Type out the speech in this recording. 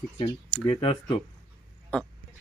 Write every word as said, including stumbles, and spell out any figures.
शिक्षण देत असतो.